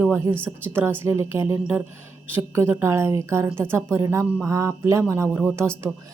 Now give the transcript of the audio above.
किंवा हिंसक चित्र असलेले कॅलेंडर शक्यतो टाळावे, कारण त्याचा परिणाम हा आपल्या मनावर होत असतो.